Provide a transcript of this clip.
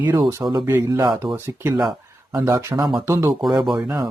ನೀರು ಸೌಲಭ್ಯ ಇಲ್ಲ ಅಥವಾ ಸಿಕ್ಕಿಲ್ಲ ಅಂದಾಕ್ಷಣ ಮತ್ತೊಂದು ಕೊಳವೆ ಬಾವಿನ.